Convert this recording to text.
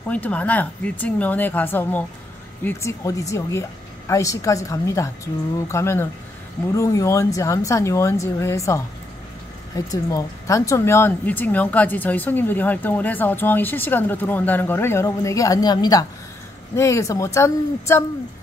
포인트 많아요. 일직면에 가서 뭐 일직 어디지? 여기 IC까지 갑니다. 쭉 가면은 무릉유원지, 암산유원지로 해서 하여튼 뭐 단촌면, 일직면까지 저희 손님들이 활동을 해서 조항이 실시간으로 들어온다는 거를 여러분에게 안내합니다. 네, 그래서 뭐 짬.